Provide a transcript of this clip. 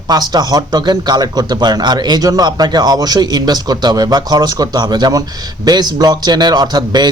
5টা hot token collect করতে পারেন। আর এই জন্য আপনাকে অবশ্যই ইনভেস্ট করতে হবে বা খরচ করতে হবে। যেমন বেস ব্লক চেনের অর্থাৎ বেস